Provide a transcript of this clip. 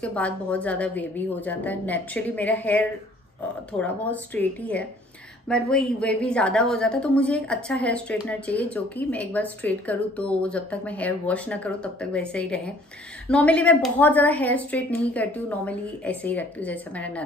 के बाद बहुत ज़्यादा वेवी हो जाता है। नेचुरली मेरा हेयर थोड़ा बहुत स्ट्रेट ही है, बट वो वेवी ज़्यादा हो जाता है, तो मुझे एक अच्छा हेयर स्ट्रेटनर चाहिए जो कि मैं एक बार स्ट्रेट करूँ तो जब तक मैं हेयर वॉश ना करूँ तब तक वैसे ही रहे। नॉर्मली मैं बहुत ज़्यादा हेयर स्ट्रेट नहीं करती हूँ, नॉर्मली ऐसे ही रखती हूँ जैसा मेरा।